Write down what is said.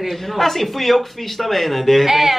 De novo? Assim, fui eu que fiz também, né? De repente.